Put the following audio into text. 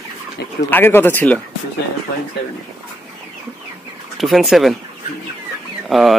একটু। আগের কত ছিল? 2.7। 2.7।